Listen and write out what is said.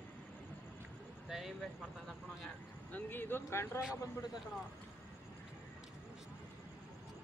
Time waste ಮಾಡ್ತಾ ಇಲ್ಲ ಕಣೋ ಯಾರು. ನನಗೆ ಇದೊಂದು ಕಣ್ರೋಗ ಬಂದ್ಬಿಡುತ್ತೆ ಕಣೋ.